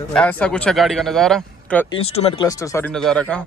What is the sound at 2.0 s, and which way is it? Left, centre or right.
Speech, centre.